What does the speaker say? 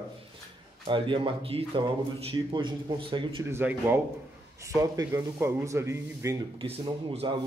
Ali a maquita ou algo do tipo, a gente consegue utilizar igual, só pegando com a luz ali e vendo, porque se não usar a luz.